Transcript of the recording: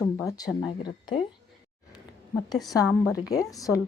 ತುಂಬ ಚೆನ್ನಾಗಿರುತ್ತೆ. ಮತ್ತು ಸಾಂಬಾರಿಗೆ ಸ್ವಲ್ಪ.